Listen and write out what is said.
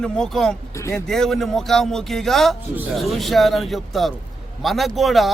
ముఖం, నేను దేవుణ్ణి ముఖాముఖిగా చూశానని చెప్తారు. మనకు కూడా.